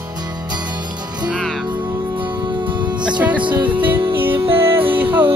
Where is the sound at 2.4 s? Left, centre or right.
Right.